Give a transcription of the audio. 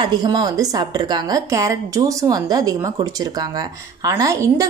அதிகமாக வந்து சாப்பிட்ருக்காங்க. கேரட் ஜூஸும் வந்து அதிகமாக குடிச்சிருக்காங்க. ஆனால் இந்த